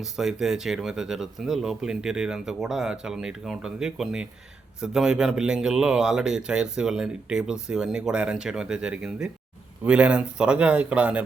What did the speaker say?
అయితే చేయడం అయితే జరుగుతుంది. లోపల ఇంటీరియర్ అంతా కూడా చాలా నీట్గా ఉంటుంది. కొన్ని సిద్ధమైపోయిన బిల్డింగుల్లో already chairs, tables ఇవన్నీ కూడా అరేంజ్ చేయడం అయితే జరిగింది. వీలైనంత త్వరగా ఇక్కడ.